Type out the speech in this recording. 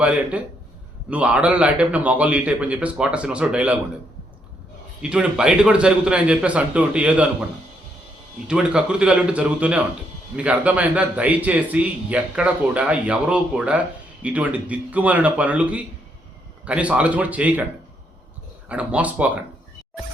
అంటే నువ్వు ఆడవాళ్ళు ఆ టైప్, నేను మగవాళ్ళు ఈ టైప్ అని చెప్పేసి కోట శ్రీనివాసరావు డైలాగ్ ఉండేది. ఇటువంటి బయట కూడా జరుగుతున్నాయని చెప్పేసి అంటూ ఉంటే ఏదో అనుకున్నా. ఇటువంటి కకృతిగా ఉంటే జరుగుతూనే ఉంటాయి. మీకు అర్థమైందా? దయచేసి ఎక్కడ కూడా ఎవరూ కూడా ఇటువంటి దిక్కుమాలిన పనులకి కనీసం ఆలోచన కూడా చేయకండి అండ్ మోసపోకండి.